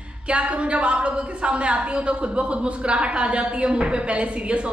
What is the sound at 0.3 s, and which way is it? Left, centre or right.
A woman's voice, right.